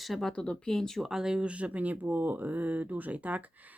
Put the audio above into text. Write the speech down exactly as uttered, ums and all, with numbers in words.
Trzeba, to do pięciu, ale już żeby nie było y, dłużej, tak?